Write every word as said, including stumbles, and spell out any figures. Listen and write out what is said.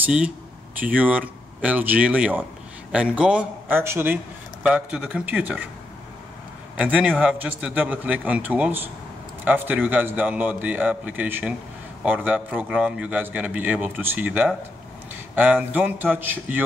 C to your L G Leon and go actually back to the computer. And then you have just a double click on tools. After you guys download the application or that program, you guys gonna be able to see that. And don't touch your